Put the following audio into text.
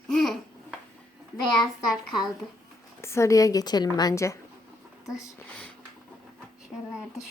Beyazlar kaldı. Sarıya geçelim bence. Dur. Şuralarda.